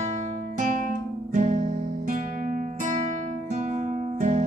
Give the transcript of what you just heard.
(no speech)